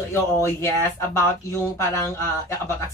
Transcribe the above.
Oo, yes, about yung parang about.